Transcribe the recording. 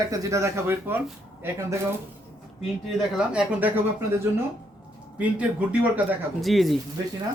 একটা যেটা দেখাবো এরপর, এখন দেখাবো প্রিন্টে দেখালাম, এখন দেখাবো আপনাদের জন্য প্রিন্টের গুড্ডি ওয়ার্কটা দেখাবো। জি জি। বেশি না।